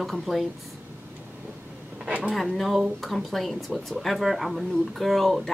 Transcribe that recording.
No complaints. I don't have no complaints whatsoever. I'm a nude girl.